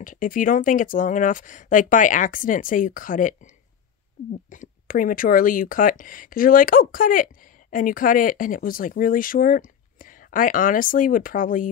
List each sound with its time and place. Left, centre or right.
0.0 s speech: left
4.5 s speech: left